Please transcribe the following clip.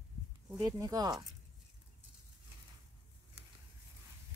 ภูริศนี่ก็